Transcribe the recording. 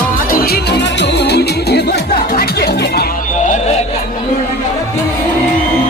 ಆದರ.